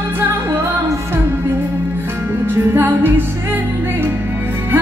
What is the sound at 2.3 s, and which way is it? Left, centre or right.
Music, right.